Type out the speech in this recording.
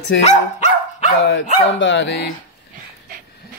But somebody.